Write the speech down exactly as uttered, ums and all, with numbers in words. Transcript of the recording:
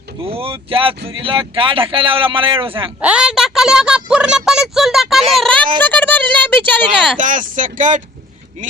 तू त्या चुलीला का ढका लावला मला एवढं सांग. ए, डाकाले का पूर्णपणे चूल डाकाले, राख सकट भरली नाही बिचारीनं. आता सकट मी.